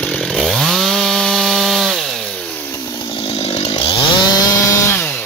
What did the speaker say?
(no speech)